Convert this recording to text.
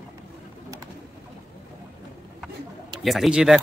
এই যে দেখো।